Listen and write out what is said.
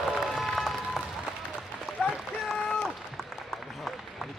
Thank you!